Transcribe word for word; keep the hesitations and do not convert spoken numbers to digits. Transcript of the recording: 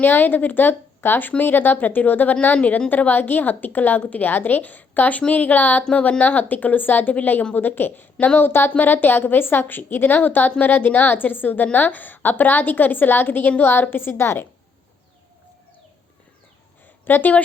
ಅನ್ಯಾಯದ ವಿರುದ್ಧ ಕಾಶ್ಮೀರದ ಪ್ರತಿರೋಧವನ್ನ ನಿರಂತರವಾಗಿ ಹತ್ತಿಕ್ಕಲಾಗುತ್ತಿದೆ. ಆದರೆ ಕಾಶ್ಮೀರಿಗಳ ಆತ್ಮವನ್ನ ಹತ್ತಿಕ್ಕಲು ಸಾಧ್ಯವಿಲ್ಲ ಎಂಬುದಕ್ಕೆ ನಮ್ಮ ಹುತಾತ್ಮರ ತ್ಯಾಗವೇ ಸಾಕ್ಷಿ. ಈ ದಿನ ಹುತಾತ್ಮರ ದಿನ ಆಚರಿಸುವುದನ್ನು ಅಪರಾಧೀಕರಿಸಲಾಗಿದೆ ಎಂದು ಆರೋಪಿಸಿದ್ದಾರೆ. ಪ್ರತಿ ವರ್ಷ.